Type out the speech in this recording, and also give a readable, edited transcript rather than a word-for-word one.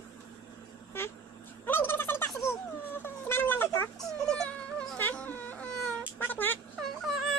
Ha? Wala, hindi ka nagsasalita. Sige. Si Manong lang ko? Ha? Bakit nga?